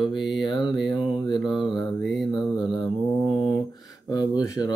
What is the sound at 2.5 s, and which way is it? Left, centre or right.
Mantra, centre.